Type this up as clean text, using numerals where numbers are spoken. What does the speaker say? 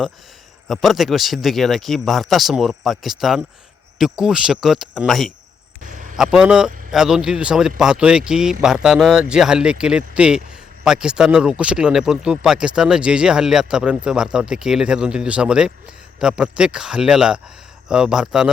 परत एक वेळ सिद्ध केलं की भारतासमोर पाकिस्तान टिकू शकत नाही. आपण या 2-3 दिवसामध्ये पाहतोय की भारतानं जे हल्ले केले ते पाकिस्ताननं रोखू शकलं नाही, परंतु पाकिस्ताननं जे जे हल्ले आत्तापर्यंत भारतावरती केले त्या 2-3 दिवसामध्ये, त्या प्रत्येक हल्ल्याला भारतानं.